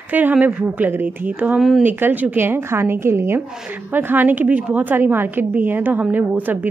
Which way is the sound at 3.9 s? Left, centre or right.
Right.